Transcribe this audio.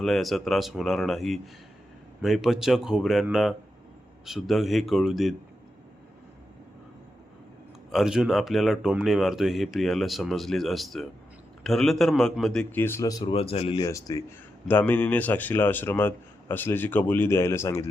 याचा त्रास होणार नाही. महिपतच्या खोबऱ्यांना सुद्धा हे कळू देत. अर्जुन आपल्याला टोमणे मारतोय हे प्रियाला समजलेच असतं. ठरलं तर मगमध्ये केसला सुरुवात झालेली असते. दामिनीने साक्षीला आश्रमात असल्याची कबुली द्यायला सांगितले.